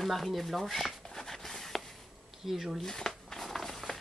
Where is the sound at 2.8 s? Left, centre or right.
Centre.